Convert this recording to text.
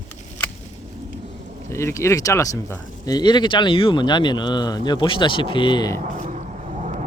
이렇게 잘랐습니다. 이렇게 자른 이유 뭐냐면은 여기 보시다시피.